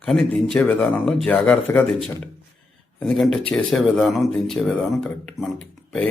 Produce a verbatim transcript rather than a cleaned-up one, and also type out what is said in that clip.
కానీ దించే విధానంలో జాగ్రత్తగా దించండి. ఎందుకంటే చేసే విధానం, దించే విధానం కరెక్ట్ మనకి. పే.